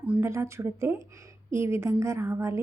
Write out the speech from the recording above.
ఉండలా చుడితే ఈ విధంగా రావాలి.